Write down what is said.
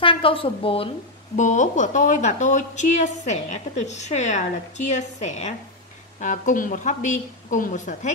Sang câu số 4, bố của tôi và tôi chia sẻ, cái từ share là chia sẻ, cùng một hobby, cùng một sở thích.